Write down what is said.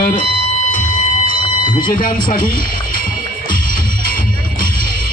विजेत्यांसाठी.